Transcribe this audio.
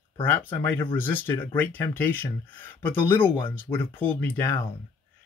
Perhaps I might have resisted a great temptation, but the little ones would have pulled me down.